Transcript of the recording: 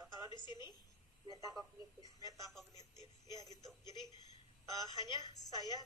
Kalau di sini? Metakognitif. Metakognitif, ya gitu. Jadi hanya saya